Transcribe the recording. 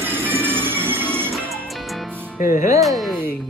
Hey, hey!